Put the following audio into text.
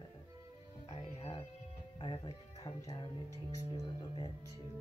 I have like come down. It takes me a little bit to